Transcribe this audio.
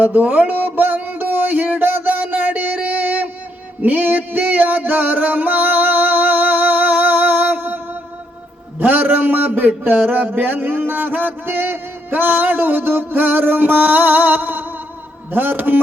ದೋಳು ಬಂದು ಹಿಡದ ನಡಿರಿ ನೀತಿಯ ಧರ್ಮ. ಧರ್ಮ ಬಿಟ್ಟರ ಬೆನ್ನ ಹತ್ತಿ ಕಾಡುವುದು ಕರ್ಮ. ಧರ್ಮ.